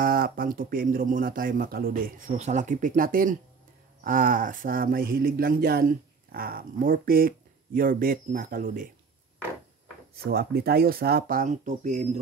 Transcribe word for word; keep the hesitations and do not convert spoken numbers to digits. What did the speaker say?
Uh, pang two P M draw muna tayo mga kalodi. So sa lucky pick natin, uh, sa may hilig lang dyan, uh, more pick, your bet mga kalodi. So update tayo sa pang two P M draw.